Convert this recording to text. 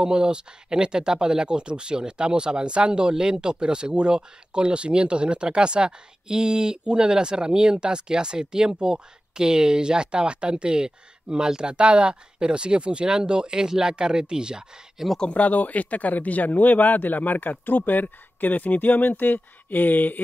Cómodos en esta etapa de la construcción. Estamos avanzando lentos pero seguro con los cimientos de nuestra casa y una de las herramientas que hace tiempo que ya está bastante maltratada pero sigue funcionando es la carretilla. Hemos comprado esta carretilla nueva de la marca Truper que definitivamente